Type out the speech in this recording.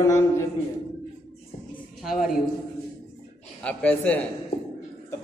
नाम जेपी है। How are you? आप कैसे हैं?